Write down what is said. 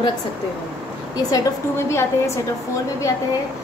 रख सकते हो। ये सेट ऑफ 2 में भी आते हैं, सेट ऑफ 4 में भी आते हैं।